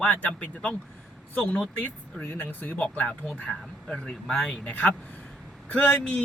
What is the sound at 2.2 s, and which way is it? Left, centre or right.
Speech, left.